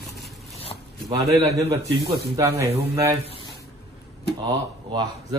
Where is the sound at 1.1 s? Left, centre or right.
Centre.